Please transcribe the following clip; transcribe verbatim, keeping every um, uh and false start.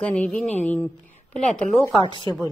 घने भी नहीं, पहले तो लो काट से।